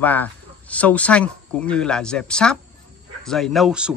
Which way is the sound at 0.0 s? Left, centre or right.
Centre.